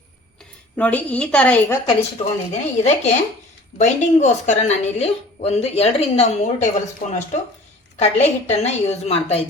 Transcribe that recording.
ನೋಡಿ, ಈ ಥರ ಈಗ ಕಲಿಸಿಟ್ಕೊಂಡಿದ್ದೀನಿ. ಇದಕ್ಕೆ ಬೈಂಡಿಂಗ್ಗೋಸ್ಕರ ನಾನಿಲ್ಲಿ ಒಂದು 2ರಿಂದ 3 ಟೇಬಲ್ ಸ್ಪೂನಷ್ಟು ಕಡಲೆ ಹಿಟ್ಟನ್ನು ಯೂಸ್ ಮಾಡ್ತಾ ಇದ್ದೀನಿ.